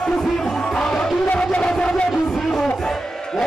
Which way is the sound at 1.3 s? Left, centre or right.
Left.